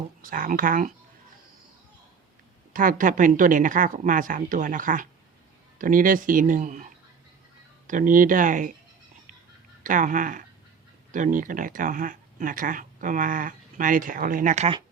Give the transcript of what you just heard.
สามครั้ง ถ้าเป็นตัวเด่นนะคะ มาสามตัวนะคะ ตัวนี้ได้41ตัวนี้ได้95ตัวนี้ก็ได้95นะคะ ก็มาในแถวเลยนะคะ